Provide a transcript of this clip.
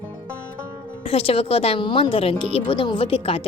Ще викладаємо мандаринки і будемо випікати.